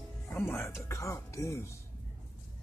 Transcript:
I might have to cop this.